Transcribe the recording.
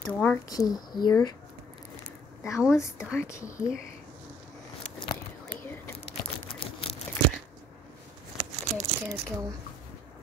Dark in here. That was dark in here. There go.